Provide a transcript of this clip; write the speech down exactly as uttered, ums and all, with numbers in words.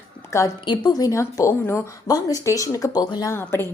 கா இப்போவே நான் போகணும், வாங்க ஸ்டேஷனுக்கு போகலாம் அப்படின்னு.